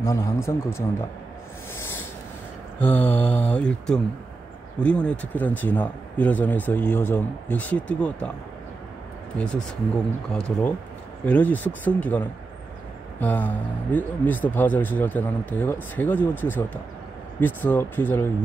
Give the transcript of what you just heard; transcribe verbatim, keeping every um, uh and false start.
나는 항상 걱정한다. 아, 일 등 우리만의 특별한 진화. 일 호점에서 이 호점 역시 뜨거웠다. 계속 성공 가도록 에너지 숙성 기간은 아, 미, 미스터 파자를 시작할 때 나는 세 가지 원칙을 세웠다. 미스터 피자를.